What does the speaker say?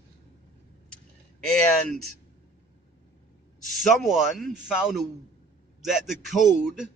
And someone found that the code